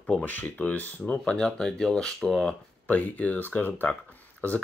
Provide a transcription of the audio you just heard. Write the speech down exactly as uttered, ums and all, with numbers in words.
помощи. То есть, ну, понятное дело, что, скажем так,